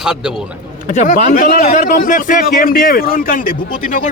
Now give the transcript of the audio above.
হাত দেবো না। আচ্ছা, বানতলা লেদার কমপ্লেক্সে কেএমডিএ কাণ্ডে ভূপতিনগর।